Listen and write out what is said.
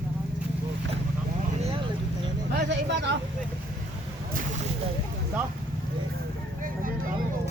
Sa iba to? To?